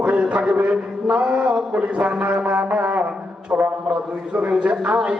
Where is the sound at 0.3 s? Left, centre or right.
Right.